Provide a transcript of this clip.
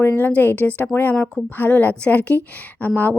নিলাম যে এই ড্রেসটা পরে আমার খুব ভালো লাগছে আর কি। মা।